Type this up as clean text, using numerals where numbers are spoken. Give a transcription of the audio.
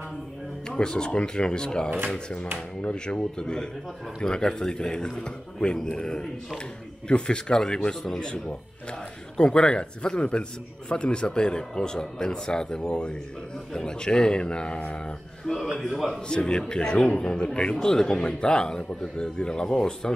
Questo è scontrino fiscale, anzi è una ricevuta di una carta di credito, quindi più fiscale di questo non si può. Comunque ragazzi, fatemi sapere cosa pensate voi della cena, se vi è piaciuto, non vi è piaciuto, potete commentare, potete dire la vostra.